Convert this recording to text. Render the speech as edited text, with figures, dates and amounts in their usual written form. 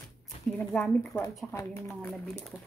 Ginagamit ko at saka yung mga nabili ko.